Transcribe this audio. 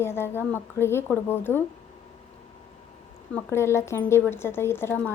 ಆದಾಗ ಮಕ್ಕಳಿಗೆ ಕೊಡ್ಬೋದು. ಮಕ್ಕಳೆಲ್ಲ ಕೆಂಡಿ ಬಿಡ್ತದೆ ಈ ಥರ.